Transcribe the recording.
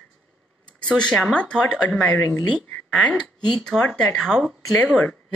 So Shyama thought admiringly, and he thought that how clever